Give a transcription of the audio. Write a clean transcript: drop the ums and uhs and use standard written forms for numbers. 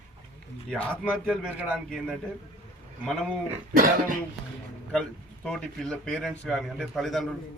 ఈ ఆత్మహత్యలు పెరగడానికి ఏంటంటే మనము పిల్లలను తోటి పేరెంట్స్ కానీ, అంటే తల్లిదండ్రులు.